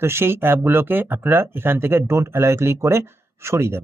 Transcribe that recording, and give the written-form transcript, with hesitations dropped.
তো সেই অ্যাপগুলোকে আপনারা এখান থেকে don't allow click করে সরিয়ে দেবেন।